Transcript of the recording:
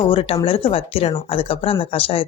ஒரு டம்ளருக்கு வத்திரணும். அதுக்கப்புறம் அந்த கஷாயத்தை.